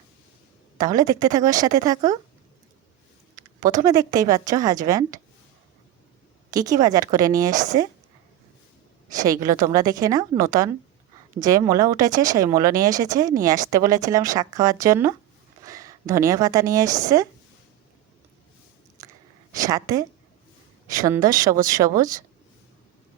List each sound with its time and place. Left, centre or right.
0.8 s a woman's voice: centre
3.3 s a sound: centre
3.8 s a woman's voice: centre
6.5 s a woman's voice: centre
9.2 s a woman's voice: centre
19.0 s chewing: centre
19.6 s a woman's voice: centre